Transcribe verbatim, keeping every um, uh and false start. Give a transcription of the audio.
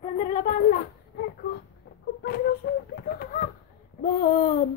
Prendere la palla. Ecco, comparirò subito. Boom.